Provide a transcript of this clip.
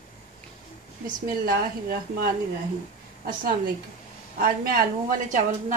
बिस्मिल्लाहिर्रहमानिर्रहीम। अस्सलाम वालेकुम। आज मैं आलूओं वाले चावल बना।